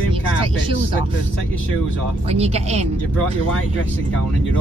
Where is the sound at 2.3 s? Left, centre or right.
Centre.